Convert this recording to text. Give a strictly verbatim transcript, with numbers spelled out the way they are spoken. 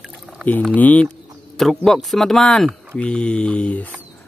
Ini truk box teman-teman. Wih.